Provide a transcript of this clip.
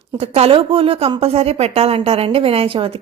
ఇంకా కలువ పూలు కంపల్సరీ పెట్టాలంటారండి వినాయక చవితికి.